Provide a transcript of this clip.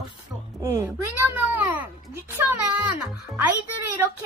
응. 왜냐면 유치원은 아이들이 이렇게.